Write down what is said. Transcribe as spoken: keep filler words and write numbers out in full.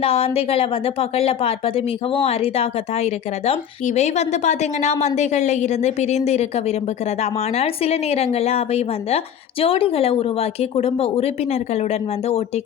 இந்த ஆந்தைகளை வந்து பகலில் பார்ப்பது மிகவும் அரிதாகத்தான் இருக்கிறது. இவை வந்து பார்த்தீங்கன்னா மந்தைகளில் இருந்து பிரிந்து இருக்க விரும்புகிறதாம். ஆனால் சில நேரங்களில் அவை வந்து ஜோடிகளை உருவாக்கி குடும்ப உறுப்பினர்களுடன் வந்து ஒட்டி.